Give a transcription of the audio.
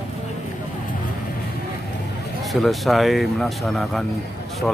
Selesai melaksanakan sholat.